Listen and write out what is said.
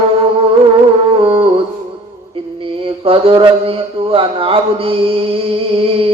দাউদ ইন্নী কদ রাযিতু আন আবদি।